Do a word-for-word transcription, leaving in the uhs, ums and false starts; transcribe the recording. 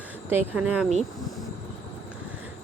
তো এখানে আমি।